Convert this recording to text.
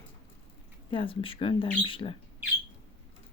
Yazmış, göndermişler.